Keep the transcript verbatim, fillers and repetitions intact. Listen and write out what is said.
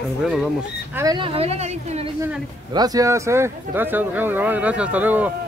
Bueno, ya nos vamos. A ver, a ver la nariz, la nariz, la nariz. Gracias, eh. Gracias, por grabar, gracias, hasta luego.